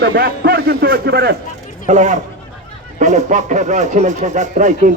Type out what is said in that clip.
বক্কর কিন্তু একেবারে খেলোয়াড় দলের পক্ষে রয়েছিলেন সে যাত্রায় কিন্তু।